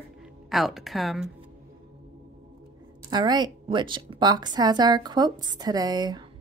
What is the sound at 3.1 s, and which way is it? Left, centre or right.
A woman's voice, centre.